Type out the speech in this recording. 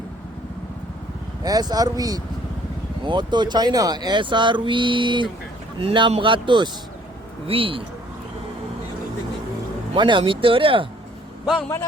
SRV. Motor China SRV 600 V. Mana meter dia? Bang, mana?